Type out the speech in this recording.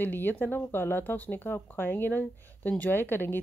लिए थे ना, वो काला था, उसने कहा आप खाएंगे ना तो इंजॉय करेंगे।